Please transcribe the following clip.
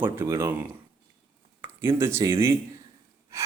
பட்டுவிடும். இந்த செய்தி.